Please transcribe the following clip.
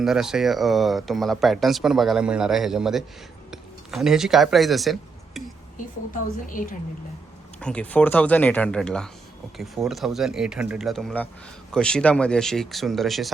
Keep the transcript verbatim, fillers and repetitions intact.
सुंदर असे अ, तुम्हाला पॅटर्न्स पण बघायला मिळणार आहे ह्याच्यामध्ये. आणि ह्याची काय प्राईस असेल? ही four thousand eight हंड्रेडला आहे. Okay, four thousand eight हंड्रेडला. Okay, four thousand eight हंड्रेडला तुम्हाला कशिदामध्ये अशी एक सुंदर अशी.